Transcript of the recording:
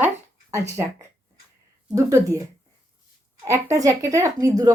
আর আজরাক দুটো দিয়ে একটা জ্যাকেটে আপনি দু।